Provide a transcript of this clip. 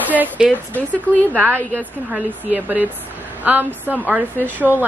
It's basically that. You guys can hardly see it, but it's some artificial